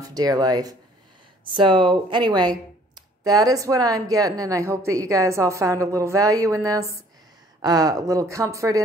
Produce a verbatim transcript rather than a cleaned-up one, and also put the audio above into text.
For dear life. So anyway, that is what I'm getting, and I hope that you guys all found a little value in this, uh, a little comfort in.